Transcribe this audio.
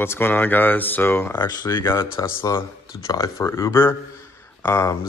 What's going on, guys? So I actually got a Tesla to drive for Uber. This